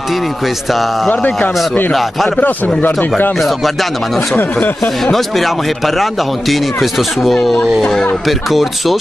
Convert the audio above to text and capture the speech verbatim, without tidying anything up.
In questa Guarda in camera, Pino. sua, No, parla, eh, però se non guardi in camera. Sto guardando, ma non so cosa. Noi speriamo che Parranda continui in questo suo percorso.